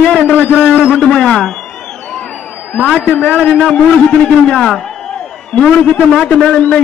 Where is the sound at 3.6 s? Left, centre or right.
Centre.